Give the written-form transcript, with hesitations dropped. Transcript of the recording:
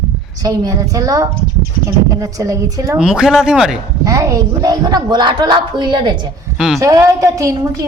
সেই মেরেছিল, কেঁদে কেঁদে চলে গেছিল। মুখে লাথি মারে? হ্যাঁ, এইগুলো গোলা টোলা ফুইলে দিয়েছে। সেই তো তিনমুখী।